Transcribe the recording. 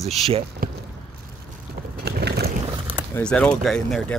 Of shit. There's that old guy in there.